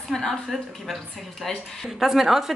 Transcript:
Das ist mein Outfit. Okay, warte, das zeige ich euch gleich. Das ist mein Outfit.